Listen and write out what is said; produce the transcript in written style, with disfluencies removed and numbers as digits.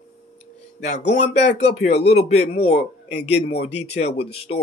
Now, going back up here a little bit more and getting more detailed with the story.